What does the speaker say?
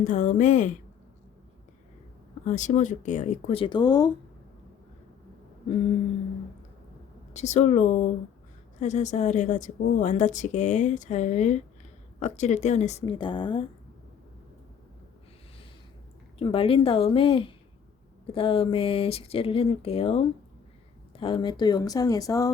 다음에 심어줄게요. 이 코지도 칫솔로 살살살 해가지고 안 다치게 잘 깍지를 떼어냈습니다. 좀 말린 다음에 그 다음에 식재를 해 놓을게요. 다음에 또 영상에서.